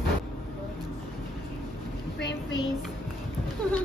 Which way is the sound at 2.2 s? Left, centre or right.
Left.